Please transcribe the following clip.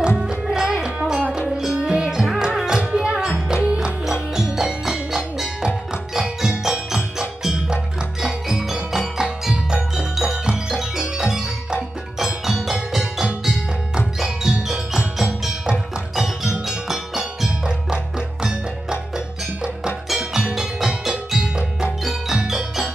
Repot.